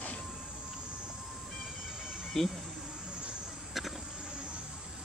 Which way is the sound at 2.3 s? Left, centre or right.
Centre.